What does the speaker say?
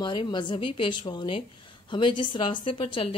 हमारे मजहबी पेशवाओं ने हमें जिस रास्ते पर चलने।